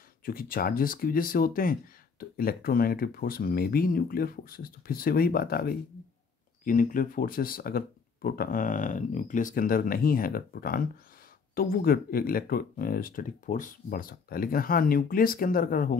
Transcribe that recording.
क्योंकि चार्जेस की वजह से होते हैं तो इलेक्ट्रोमैग्नेटिक फोर्स में भी न्यूक्लियर फोर्सेस। तो फिर से वही बात आ गई कि न्यूक्लियर फोर्सेस अगर न्यूक्लियस के अंदर नहीं है अगर प्रोटॉन, तो वो इलेक्ट्रोस्टैटिक फोर्स बढ़ सकता है। लेकिन हाँ, न्यूक्लियस के अंदर अगर।